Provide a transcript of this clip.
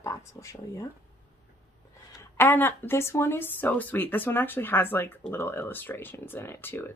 Backs will show you. And this one is so sweet. This one actually has like little illustrations in it too.